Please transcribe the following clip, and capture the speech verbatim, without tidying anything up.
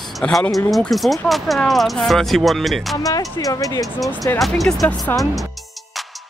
And how long have we been walking for? Half an hour. thirty-one minutes. I'm actually already exhausted. I think it's the sun.